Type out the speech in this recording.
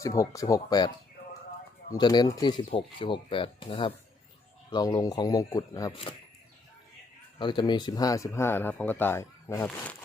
16 16 8 ผมจะเน้นที่ 16 16 8 นะครับ ลองลงของมงกุฎนะครับ แล้วก็จะมี 15 15 นะครับของกระต่ายนะครับ